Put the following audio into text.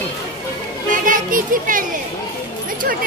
मैं डरती थी पहले, मैं छोटे।